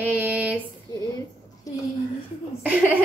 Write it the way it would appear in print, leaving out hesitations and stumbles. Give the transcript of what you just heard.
Cheese.